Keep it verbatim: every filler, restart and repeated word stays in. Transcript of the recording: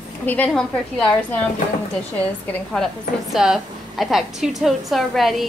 We've been home for a few hours now. I'm doing the dishes, getting caught up with some stuff. I packed two totes already.